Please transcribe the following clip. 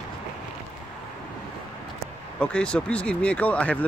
Okay, so please give me a call. I have